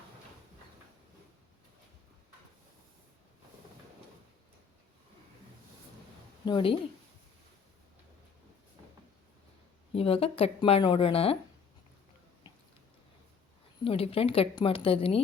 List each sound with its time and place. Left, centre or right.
6.4 s a woman's voice: left
9.9 s speech: left
13.8 s speech: left